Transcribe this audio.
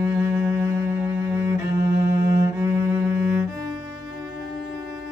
(no speech)